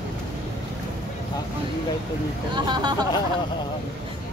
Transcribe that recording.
아, 아닌가 했더니 또.